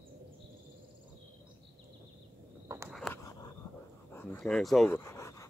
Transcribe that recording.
Okay, it's over.